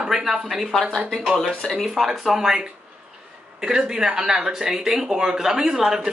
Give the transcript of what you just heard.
Breaking out from any products, I think, or allergic to any products. So I'm like, it could just be that I'm not allergic to anything, or because I've been using a lot of different